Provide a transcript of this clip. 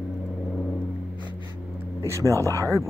They smell the hardwood.